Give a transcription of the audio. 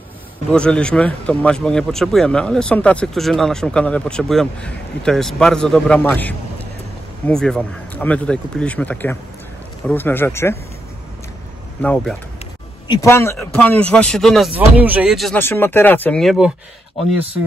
Odłożyliśmy tą maść, bo nie potrzebujemy, ale są tacy, którzy na naszym kanale potrzebują i to jest bardzo dobra maść. Mówię wam. A my tutaj kupiliśmy takie różne rzeczy na obiad. I pan już właśnie do nas dzwonił, że jedzie z naszym materacem, nie? Bo on jest